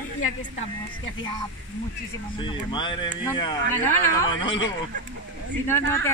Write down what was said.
Y aquí estamos, que hacía muchísimo. Sí, madre mía. Manolo. Manolo. Si no, no te